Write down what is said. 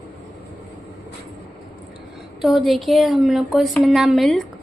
तो देखिए हम लोग को इसमें ना मिल्क।